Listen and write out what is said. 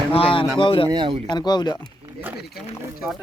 ആ, എനക്കാവൂല. എനക്കാവൂല.